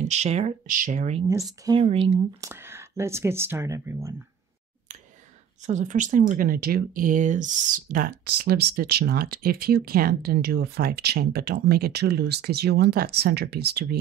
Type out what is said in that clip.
And share, sharing is caring. Let's get started, everyone. So the first thing we're going to do is that slip stitch knot. If you can't, then do a 5 chain, but don't make it too loose because you want that centerpiece to be